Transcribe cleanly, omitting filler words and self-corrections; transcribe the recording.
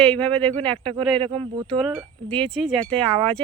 এইভাবে দেখুন একটা করে এরকম বোতল দিয়েছি যাতে আওয়াজে।